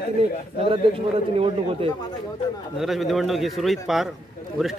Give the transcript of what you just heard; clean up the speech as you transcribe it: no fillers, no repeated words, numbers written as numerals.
नगराध्यक्षपदाची निवडणूक होते. नगराध्यक्ष निवडणूक ही सुरळीत पार वरिष्ठ.